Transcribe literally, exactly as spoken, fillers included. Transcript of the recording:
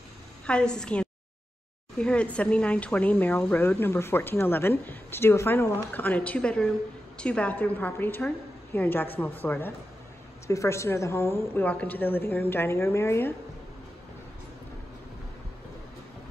Hi, this is Candace. We're here at seventy-nine twenty Merrill Road, number fourteen eleven, to do a final walk on a two-bedroom, two-bathroom property turn here in Jacksonville, Florida. As we first enter the home, we walk into the living room, dining room area.